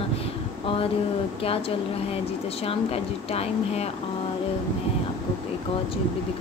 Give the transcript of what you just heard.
और क्या चल रहा है जी। तो शाम का जी टाइम है और मैं आपको एक और चीज़ भी दिखा।